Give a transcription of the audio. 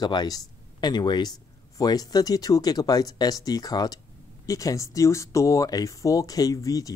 Anyways, for a 32GB SD card, it can still store a 4K video.